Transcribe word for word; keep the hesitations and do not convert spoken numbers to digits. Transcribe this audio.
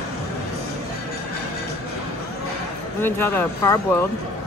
You can tell they're parboiled.